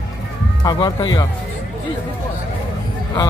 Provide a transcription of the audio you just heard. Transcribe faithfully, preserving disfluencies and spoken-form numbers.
Agora tá aí, ó. Olha.